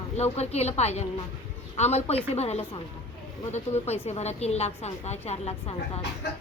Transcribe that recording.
लवकर केलं पाहिजे ना. आम्हाला पैसे भरायला सांगतात, मग तुम्ही पैसे भरा, 3 लाख सांगता, 4 लाख सांगतात.